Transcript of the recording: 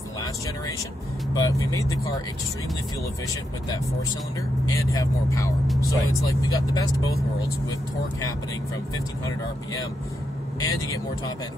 The last generation, but we made the car extremely fuel efficient with that four-cylinder and have more power. So it's like we got the best of both worlds with torque happening from 1500 RPM, and you get more top-end.